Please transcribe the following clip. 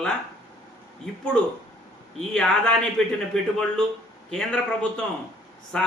ఇప్పుడు ఈ ఆదాని పెట్టిన పెట్టుబడులు కేంద్ర ప్రభుత్వం.